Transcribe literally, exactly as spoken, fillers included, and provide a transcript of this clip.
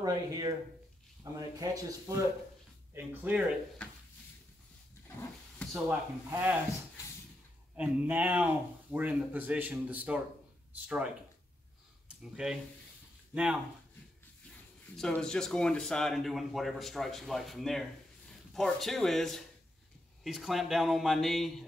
Right here, I'm gonna catch his foot and clear it so I can pass. And now we're in the position to start striking, okay? Now, so it's just going to side and doing whatever strikes you like from there. Part two is he's clamped down on my knee.